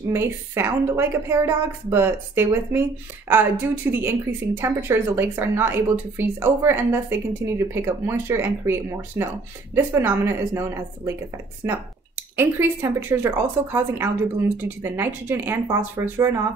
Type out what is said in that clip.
May sound like a paradox, but stay with me. Due to the increasing temperatures, the lakes are not able to freeze over, and thus they continue to pick up moisture and create more snow. This phenomenon is known as the lake effect snow. Increased temperatures are also causing algae blooms due to the nitrogen and phosphorus runoff.